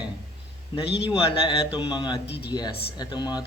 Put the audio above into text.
Naniniwala etong mga DDS, etong mga